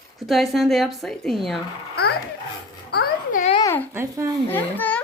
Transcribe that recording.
Kutay sen de yapsaydın ya. Anne. Efendim.